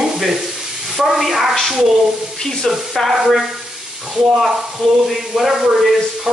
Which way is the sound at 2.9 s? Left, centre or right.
Centre.